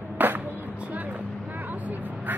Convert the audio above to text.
Maar als ik.